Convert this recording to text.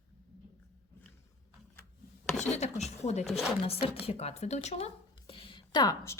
Сюди також входить ще у нас сертифікат ведучого. Та